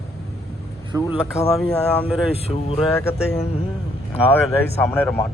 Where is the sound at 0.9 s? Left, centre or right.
Centre.